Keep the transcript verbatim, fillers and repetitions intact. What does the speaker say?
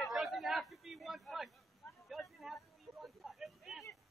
It doesn't have to be one touch. It doesn't have to be one touch.